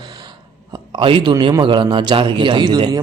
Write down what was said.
ಐದು ನಿಯಮಗಳನ್ನು ಜಾರಿಗೆ ತಂದಿದೆ.